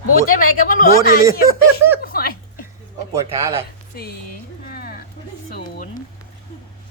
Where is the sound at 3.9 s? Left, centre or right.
Left.